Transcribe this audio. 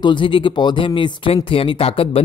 तुलसी जी के पौधे में स्ट्रेंथ यानी ताकत बनी।